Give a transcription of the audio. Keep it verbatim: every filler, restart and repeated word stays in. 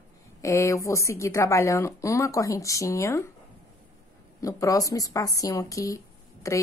É, eu vou seguir trabalhando uma correntinha. No próximo espacinho aqui,